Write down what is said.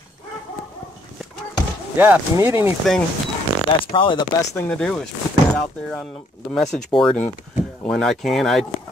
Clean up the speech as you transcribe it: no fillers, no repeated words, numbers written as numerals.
Yeah, if you need anything, that's probably the best thing to do is put that out there on the message board, and when I can, I